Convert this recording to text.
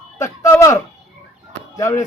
तख्तावर ज्यावेळेस.